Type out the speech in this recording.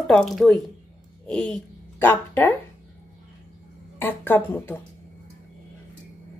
টক দই এই copter 1 cup মতো।